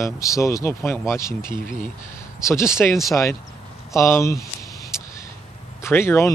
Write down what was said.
So there's no point watching TV. So just stay inside. Create your own.